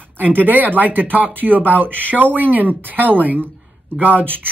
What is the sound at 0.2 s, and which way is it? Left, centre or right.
Speech, right.